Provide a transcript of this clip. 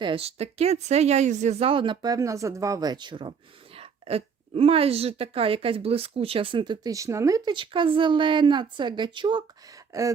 Теж таке, це я і зв'язала, напевно, за два вечора. Майже така якась блискуча синтетична ниточка зелена, це гачок.